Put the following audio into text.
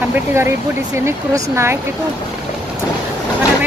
Hampir 3.000 di sini cruise naik itu apa namanya?